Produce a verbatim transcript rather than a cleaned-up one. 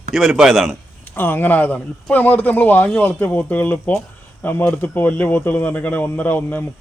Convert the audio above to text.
ഈ വലിപ്പമായതാണ്. ആ, അങ്ങനെ ആയതാണ്. ഇപ്പോൾ നമ്മുടെ അടുത്ത് നമ്മൾ വാങ്ങി വളർത്തിയ പോത്തുകളിൽ ഇപ്പോൾ നമ്മുടെ അടുത്ത് ഇപ്പോൾ വലിയ പോത്തുകൾ എന്ന് പറഞ്ഞിട്ടുണ്ടെങ്കിൽ ഒന്നര ഒന്നേ.